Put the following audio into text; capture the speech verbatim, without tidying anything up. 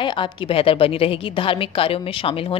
आपकी बेहतर बनी रहेगी। धार्मिक कार्यों में शामिल होने।